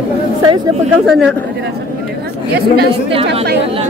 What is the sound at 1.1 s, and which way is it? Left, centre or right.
Speech, centre.